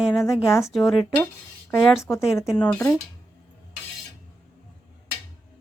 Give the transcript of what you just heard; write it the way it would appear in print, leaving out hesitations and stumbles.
ಏನದ ಗ್ಯಾಸ್ ಜೋರಿಟ್ಟು ಕೈಯಾಡ್ಸ್ಕೊತ ಇರ್ತೀನಿ ನೋಡಿರಿ.